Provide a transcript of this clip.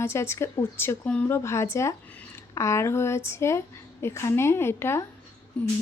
হয়েছে আজকে উচ্ছে কুমড়ো ভাজা, আর হয়েছে এখানে এটা।